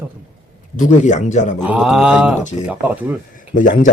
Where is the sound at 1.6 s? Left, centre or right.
Centre.